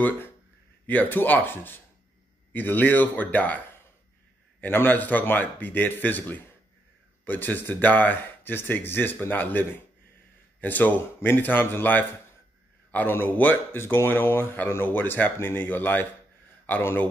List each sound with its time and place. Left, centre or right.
0.8 s speech: left